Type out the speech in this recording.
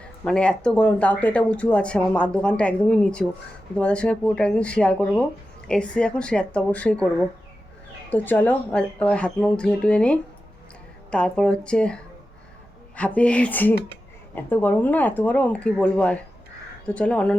মানে এত গরম, তাও তো এটা উঁচু আছে, আমার মার দোকানটা একদমই নিচু। তোমাদের সঙ্গে পুরোটা একদিন শেয়ার করব, এসছি এখন শেয়ার তো অবশ্যই করব। তো চলো আবার হাত মুখ ধুয়ে টুয়ে নিই, তারপর হচ্ছে হাঁপিয়ে গেছি, এত গরম না, এত গরম কি বলবো আর। তো চলো অন্য।